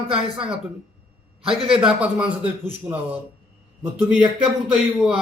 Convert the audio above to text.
काय सांगा तुम्ही? हाय का काही 10-5 माणसं तरी खुश कुणावर? मग तुम्ही एकट्यापुरतं ही.